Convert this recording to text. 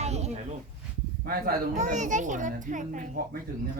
ถ่ายรูป ไม่ใส่ตรงนู้นแหละตรงโอ้นะที่มันไม่เพาะไม่ถึงเนี่ย.